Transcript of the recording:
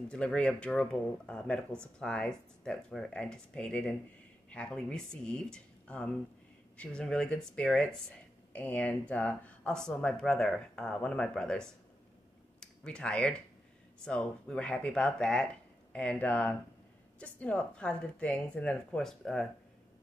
Delivery of durable medical supplies that were anticipated and happily received. She was in really good spirits, and also my brother, one of my brothers, retired, so we were happy about that, and just, you know, positive things. And then, of course,